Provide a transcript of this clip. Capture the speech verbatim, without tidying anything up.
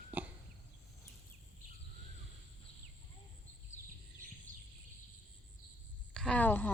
ข้าวหอ